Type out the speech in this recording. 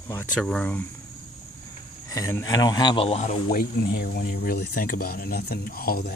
Lots of room. And I don't have a lot of weight in here when you really think about it. Nothing all that.